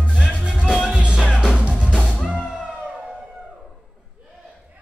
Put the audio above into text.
Everybody shout!